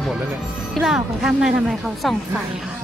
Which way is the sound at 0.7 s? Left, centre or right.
Centre.